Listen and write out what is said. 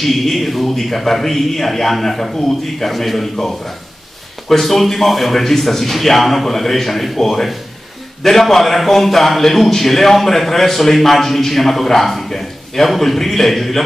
Rudy Caparrini, Arianna Caputi, Carmelo Nicotra. Quest'ultimo è un regista siciliano con la Grecia nel cuore, della quale racconta le luci e le ombre attraverso le immagini cinematografiche e ha avuto il privilegio di